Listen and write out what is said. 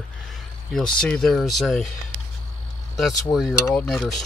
You'll see that's where your alternator